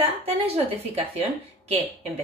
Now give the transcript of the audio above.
Tenéis notificación que empezamos.